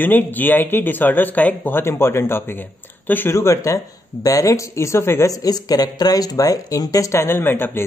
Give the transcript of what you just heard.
Unit GIT disorders का एक बहुत इंपॉर्टेंट टॉपिक है, तो शुरू करते हैं। Barrett's oesophagus is characterised by intestinal metaplasia.